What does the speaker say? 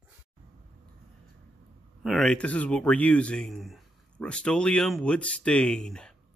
All right, this is what we're using. Rustoleum wood stain.